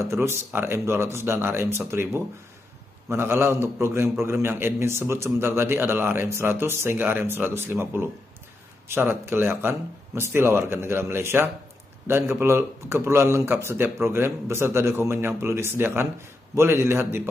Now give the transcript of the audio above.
Terus RM200 dan RM1000. Manakala untuk program-program yang admin sebut sebentar tadi adalah RM100 sehingga RM150. Syarat kelayakan mestilah warga negara Malaysia dan keperluan lengkap setiap program beserta dokumen yang perlu disediakan boleh dilihat di.